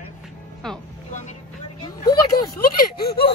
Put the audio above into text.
Oh. You want me to do it again? Oh my gosh, look at it!